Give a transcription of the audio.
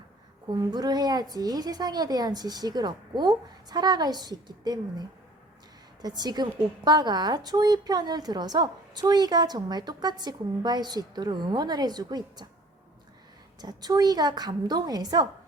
공부를 해야지 세상에 대한 지식을 얻고 살아갈 수 있기 때문에. 자, 지금 오빠가 초이 편을 들어서 초이가 정말 똑같이 공부할 수 있도록 응원을 해주고 있죠. 자, 초이가 감동해서.